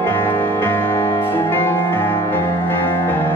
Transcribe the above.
(no speech)